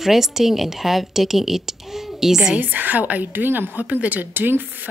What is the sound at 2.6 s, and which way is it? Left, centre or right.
A woman's voice, right.